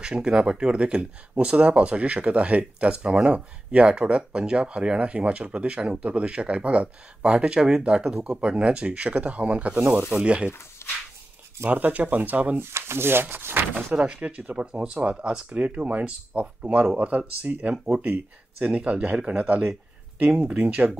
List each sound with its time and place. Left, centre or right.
0.0 s speech: centre
10.8 s a sound: left
11.7 s speech: right
12.5 s speech: right
13.9 s speech: right